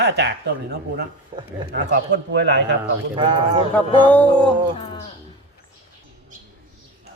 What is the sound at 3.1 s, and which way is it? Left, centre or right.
Speech, centre.